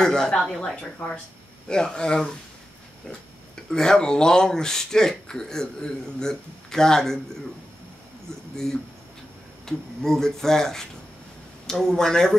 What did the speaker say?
About the electric cars. Yeah, they had a long stick that guided to move it faster. Whenever.